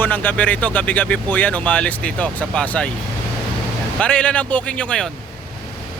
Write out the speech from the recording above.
Ng gabi rito, gabi-gabi po yan, umalis dito sa Pasay. Pare, ilan ang booking nyo ngayon?